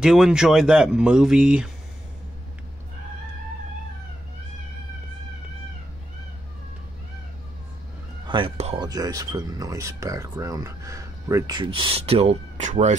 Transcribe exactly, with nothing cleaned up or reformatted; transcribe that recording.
Do enjoy that movie. I apologize for the noise background. Richard's still driving.